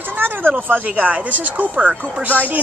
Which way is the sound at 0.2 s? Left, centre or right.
Right.